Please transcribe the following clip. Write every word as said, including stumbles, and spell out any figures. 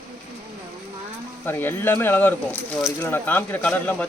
பாருங்க, எல்லாமே அழகாக இருக்கும். ஸோ இதில் நான் காமிக்கிற கலர்லாம்.